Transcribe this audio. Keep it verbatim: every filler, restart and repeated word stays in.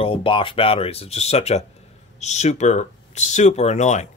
Old Bosch batteries. It's just such a super, super annoying.